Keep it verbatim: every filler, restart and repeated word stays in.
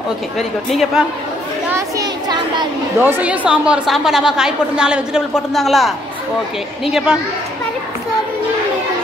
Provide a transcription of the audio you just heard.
Okay, very good. நீங்கப்பா? தோசையும் சாம்பார். தோசையும் சாம்பார். சாம்பார் அம்மா காய் போட்டிருந்தாங்களா, வெஜிடபிள் போட்டிருந்தாங்களா? ஓகே. நீங்கப்பா? பருப்பு சோறு. மீன்.